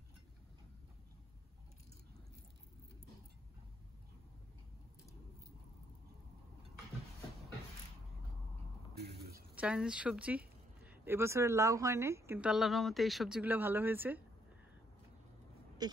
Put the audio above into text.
Chinese সবজি এবছরে লাউ হয়নি, কিন্তু আল্লাহর রহমতে এই সবজিগুলো ভালো হয়েছে।